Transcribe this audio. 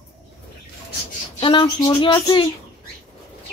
না মুরগি মাসি।